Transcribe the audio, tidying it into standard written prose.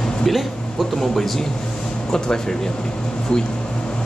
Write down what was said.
Beleza? Vou tomar um banhozinho enquanto vai fervendo ali. Fui.